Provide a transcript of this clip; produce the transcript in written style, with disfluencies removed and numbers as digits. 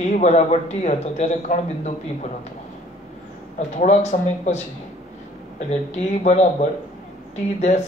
T બરાબર T હતો ત્યારે કણ બિંદુ પી પર હતો. થોડાક સમય પછી, એટલે ટી બરાબર ટી ડેશ.